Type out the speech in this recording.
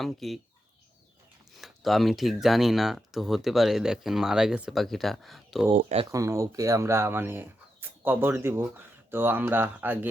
কি তো আমি ঠিক জানি না, তো হতে পারে। দেখেন মারা গেছে পাখিটা। তো এখন ওকে আমরা মানে কবর দিব। তো আমরা আগে।